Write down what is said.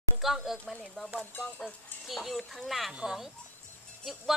ກ້ອງເອິກມັນ ເຫັນບໍ່? ບ່ອນກ້ອງເອິກທີ່ຢູ່ທາງໜ້າຂອງ ບ່ອ